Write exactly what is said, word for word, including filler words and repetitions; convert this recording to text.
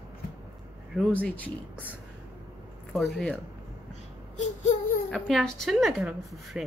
Rosy cheeks for real. আপনি আসছেন না কেন ফ্রেম?